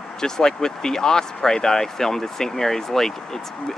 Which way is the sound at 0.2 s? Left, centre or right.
Left.